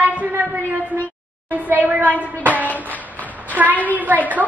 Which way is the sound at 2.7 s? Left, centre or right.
Left.